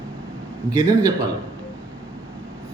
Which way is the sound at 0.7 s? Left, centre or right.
Centre.